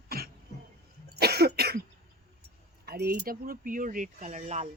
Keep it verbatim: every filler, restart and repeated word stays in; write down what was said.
আর এইটা পুরো pure red colour, লাল।